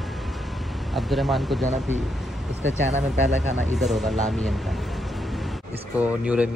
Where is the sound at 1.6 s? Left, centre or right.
Centre.